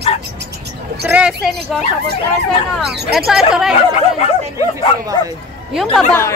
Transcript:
13 negotiable. 13 na. Ito rin. Ito rin. 15 sa babae. Yung babae.